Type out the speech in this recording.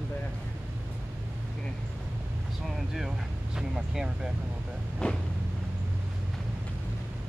Back. Okay, so what I'm gonna do is move my camera back a little bit.